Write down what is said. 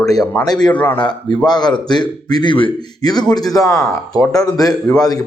மனைவியுடனான விவாகரத்து பிரிவு இது குறித்து தான் தொடர்ந்து விவாதிக்க.